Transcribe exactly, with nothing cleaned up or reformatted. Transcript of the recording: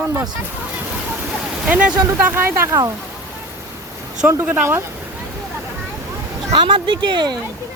বসে এনে সন্টু তাকাই, তাকাও সন্টুকে দাওয়াল আমার দিকে।